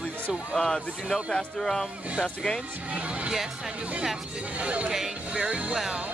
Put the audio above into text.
So, did you know Pastor Gaines? Yes, I knew Pastor Gaines very well.